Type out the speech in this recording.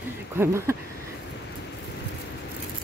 ข่อยมา